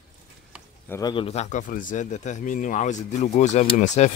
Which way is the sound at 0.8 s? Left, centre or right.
Centre.